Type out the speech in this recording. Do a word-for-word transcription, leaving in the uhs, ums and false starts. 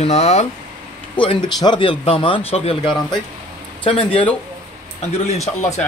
وعندك شهر ديال الضمان، شهر ديال ال garantie. الثمن ديالو غنديروا ليه ان شاء الله تعالى.